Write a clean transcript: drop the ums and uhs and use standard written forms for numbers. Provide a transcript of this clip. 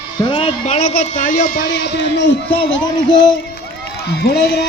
સરસ બાળકો, તાલીઓ પાડી આપણે એમનો ઉત્સાહ વધારીશું. વડોદરા.